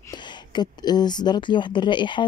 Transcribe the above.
صدرت لي واحد الرائحة.